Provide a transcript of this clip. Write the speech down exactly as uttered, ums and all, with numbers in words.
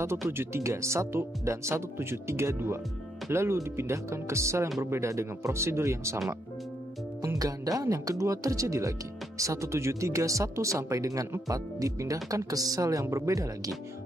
satu tujuh tiga satu dan satu tujuh tiga dua, lalu dipindahkan ke sel yang berbeda dengan prosedur yang sama. Penggandaan yang kedua terjadi lagi. satu tujuh tiga satu sampai dengan empat dipindahkan ke sel yang berbeda lagi.